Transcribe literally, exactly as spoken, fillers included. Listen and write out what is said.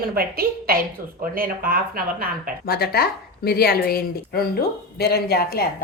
బట్టి టైం చూసుకోండి. నేను ఒక half an hour నానపెడతాను. మొదట మిరియాలు వేయండి, రెండు బిరంజాకులు వేద్దాం.